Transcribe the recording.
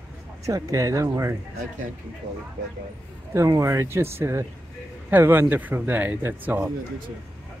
It's okay, don't worry. I can't control it, but Don't worry, just have a wonderful day, that's all. Yeah, you too.